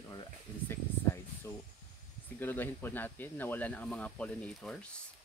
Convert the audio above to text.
Or insecticide. So, siguraduhin po natin na wala na ang mga pollinators.